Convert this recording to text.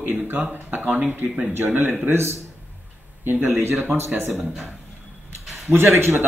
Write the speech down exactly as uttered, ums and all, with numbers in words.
इनका accounting treatment, journal entries, इनका ledger accounts कैसे बनता है। मुझे अब एक चीज बताओ।